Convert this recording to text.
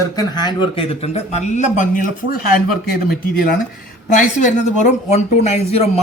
Zircon hand work ചെയ്തിട്ടുണ്ട്. നല്ല ഭംഗിയുള്ള full hand work ചെയ്ത മെറ്റീരിയലാണ്. പ്രൈസ് വരുന്നത് വെറും 1290.